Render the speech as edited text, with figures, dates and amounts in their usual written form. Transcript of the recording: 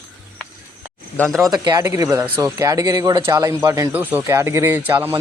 దాని తర్వాత category brother. So category కూడా చాలా important. So category చాలామంది.